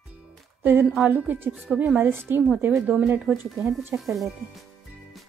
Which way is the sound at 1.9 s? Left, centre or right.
Right.